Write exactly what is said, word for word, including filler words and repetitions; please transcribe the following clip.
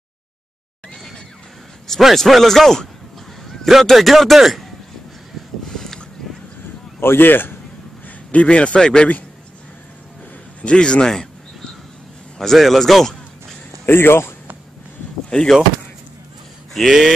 Sprint, sprint, let's go. Get up there, get up there. Oh, yeah. D B in effect, baby. In Jesus' name. Isaiah, let's go. There you go. There you go. Yeah.